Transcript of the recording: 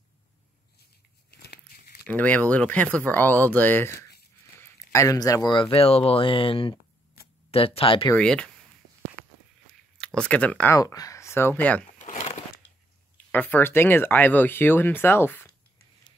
And then we have a little pamphlet for all of the items that were available in the time period. Let's get them out. So, yeah. Our first thing is Ivo Hugh himself.